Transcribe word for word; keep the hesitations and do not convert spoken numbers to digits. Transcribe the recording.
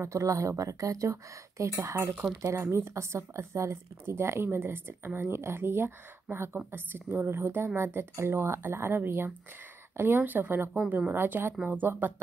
الله وبركاته. كيف حالكم تلاميذ الصف الثالث ابتدائي مدرسة الأماني الأهلية؟ معكم الست نور الهدى، مادة اللغة العربية. اليوم سوف نقوم بمراجعة موضوع بطة.